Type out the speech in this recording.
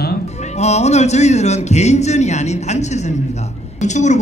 오늘 저희들은 개인전이 아닌 단체전입니다. 우측으로.